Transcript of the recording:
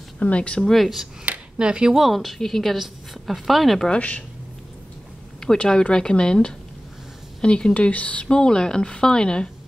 And make some roots. Now if you want, you can get a finer brush, which I would recommend, and you can do smaller and finer.